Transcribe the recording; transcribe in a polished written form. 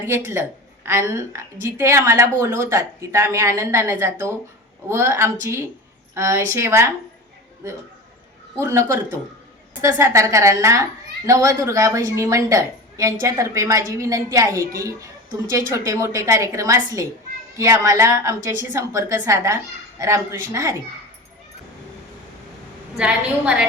घेतलं आणि जिथे आम्हाला बोलवतात तिथं आम्ही आनंदानं जातो व आमची सेवा पूर्ण करतो. सातारकरांना नवदुर्गा भजनी मंडळ यांच्यातर्फे माझी विनंती आहे की तुमचे छोटे मोठे कार्यक्रम असले की आम्हाला आमच्याशी संपर्क साधा. रामकृष्ण हरी. जाणीव मराठी.